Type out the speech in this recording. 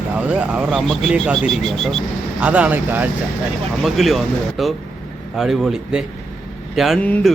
അത് അവരുടെ അമ്മക്കിളിയെ കാത്തിരിക്കുക കേട്ടോ. അതാണ് കാഴ്ച. അമ്മക്കിളി വന്നു കേട്ടോ, അടിപൊളി. ഇതേ രണ്ട്.